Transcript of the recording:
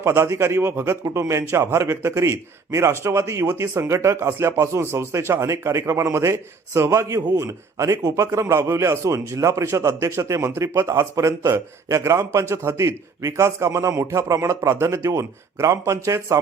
पदाधिकारी व भगत कुटुंबियांचे आभार व्यक्त करीत, मी राष्ट्रवादी युवती संघटक असल्यापासून संस्थेच्या अनेक कार्यक्रमांमध्ये सहभागी होऊन अनेक उपक्रम राबवले असून जिल्हा परिषद अध्यक्ष ते मंत्रीपद आजपर्यंत या ग्रामपंचायत हद्दीत विकास कामांना मोठ्या प्रमाणात प्राधान्य देऊन ग्रामपंचायत.